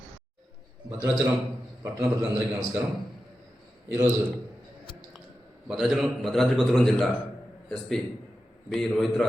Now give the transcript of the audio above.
భద్రాచలం పట్టణ ప్రజలందరికీ నమస్కారం. ఈరోజు భద్రాద్రి కొత్తగూడెం జిల్లా ఎస్పీ బి రోహిత్.